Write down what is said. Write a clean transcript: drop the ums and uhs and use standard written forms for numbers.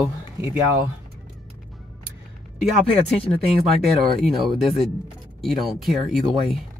If you all, do you all pay attention to things like that, or, you know, does it, you don't care either way?